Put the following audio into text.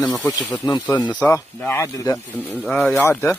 ما يخش في 2 طن صح؟ ده عدل. ده يعدى.